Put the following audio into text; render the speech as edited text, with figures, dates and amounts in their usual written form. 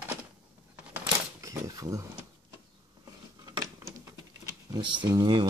Careful. That's the new